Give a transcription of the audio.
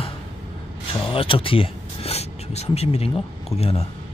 저쪽 뒤에 저기 30mm인가? 거기 하나.